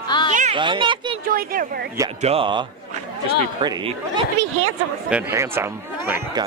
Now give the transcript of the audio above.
Yeah, right? And they have to enjoy their work. Yeah, duh. Just be pretty. Well, they have to be handsome. And handsome. My God.